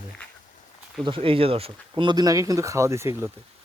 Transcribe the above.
তো দর্শক, এই যে দর্শক, 15 দিন আগে কিন্তু খাওয়া দিয়েছে এগুলোতে।